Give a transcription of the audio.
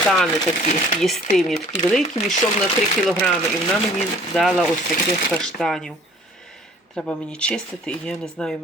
Каштани такі їстивні, такий великий мішок на 3 кілограми. І вона мені дала ось таких каштанів. Треба мені чистити, і я не знаю.